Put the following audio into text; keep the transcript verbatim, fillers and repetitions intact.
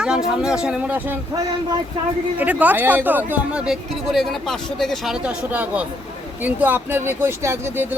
যান, সামনে আসেন, এমন আসেন। এটা গজ কত? ভাইয়া, এগুলো তো আমরা বিক্রি করি এখানে পাঁচশো থেকে সাড়ে চারশো টাকা গজ, কিন্তু আপনার রিকোয়েস্টে আজকে দিয়ে দিলাম।